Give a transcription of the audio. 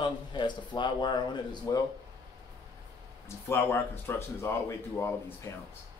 Has the flywire on it as well. The flywire construction is all the way through all of these panels.